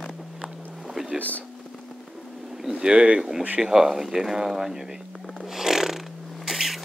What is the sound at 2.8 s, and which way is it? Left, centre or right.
Speech, right.